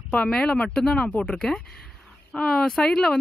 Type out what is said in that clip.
மேலே மட்டும்தான் நான் போட்டிருக்கேன். சைடில் வந்து.